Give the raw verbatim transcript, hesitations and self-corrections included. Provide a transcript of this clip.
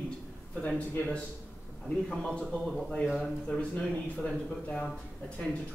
For them to give us an income multiple of what they earn. There is no need for them to put down a ten to